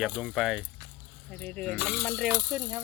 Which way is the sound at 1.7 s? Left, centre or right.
Right.